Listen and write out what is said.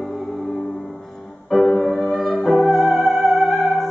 (no speech)